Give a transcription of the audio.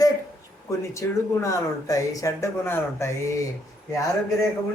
కొన్ని చెడు గుణాలు ఉంటాయి, చెడ్డ గుణాలు ఉంటాయి. ఈ ఆరోగ్య రేఖ.